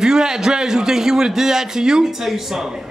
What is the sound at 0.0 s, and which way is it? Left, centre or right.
A man's voice, centre.